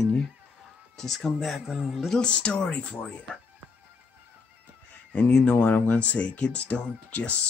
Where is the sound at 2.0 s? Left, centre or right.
Centre.